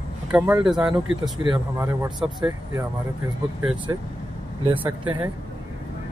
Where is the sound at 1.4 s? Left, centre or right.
Centre.